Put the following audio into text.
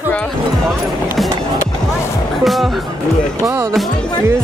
Bro. Whoa, the view is